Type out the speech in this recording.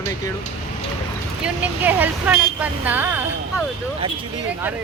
ಕೇಳು. ಇವ್ನು ನಿಮ್ಗೆ ಹೆಲ್ಪ್ ಮಾಡಕ್ ಬಂದ? ಹೌದು. ಆಕ್ಚುಲಿ ನಾನೇ.